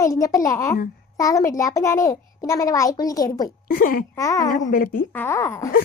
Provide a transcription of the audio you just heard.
മെലിഞ്ഞപ്പല്ലേ ശ്വാസം വിടില്ല. അപ്പൊ ഞാന് പിന്നെ അമ്മേന്റെ വായിക്കുള്ളിൽ കയറിപ്പോയി. അങ്ങനെ കുമ്പയിലെത്തി. ആ.